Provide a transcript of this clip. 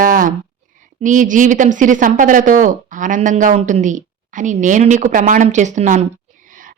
నీ జీవితం సిరి సంపదలతో ఆనందంగా ఉంటుంది అని నేను నీకు ప్రమాణం చేస్తున్నాను.